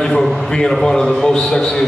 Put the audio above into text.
You for being a part of the most sexiest.